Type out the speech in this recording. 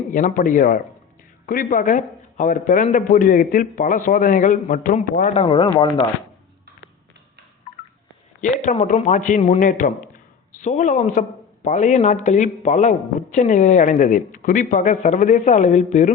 எனப்படுகிறார். குறிப்பாக அவர் பிறந்த பூர்வீகத்தில் பல சோதனைகள் மற்றும் போராட்டங்களுடன் வாழ்ந்தார். ஏற்றம் மற்றும் ஆட்சியின் முன்னேற்றம். சோழ வம்சம் பழைய நாட்களில் பல உச்ச நிலையை அடைந்தது. குறிப்பாக சர்வதேச அளவில் பெரும்.